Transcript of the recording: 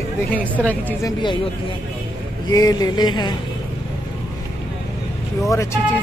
देखें इस तरह की चीज़ें भी आई होती हैं। ये ले ले हैं, कोई और अच्छी चीज़।